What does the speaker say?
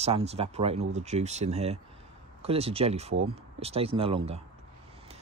Sand's evaporating all the juice in here. Because it's a jelly form, it stays in there longer.